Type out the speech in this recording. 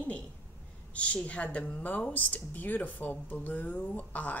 She had the most beautiful blue eyes.